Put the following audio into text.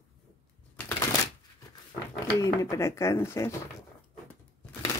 ¿Qué viene para Cáncer?